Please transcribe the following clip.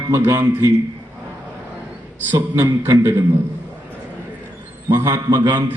മഹാത്മാഗാന്ധി സ്വപ്നം കണ്ടിരുന്നത്. മഹാത്മാഗാന്ധി.